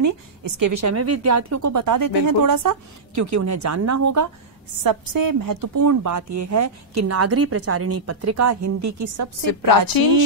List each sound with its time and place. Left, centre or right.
0.0 s a woman's voice: right
9.5 s a woman's voice: left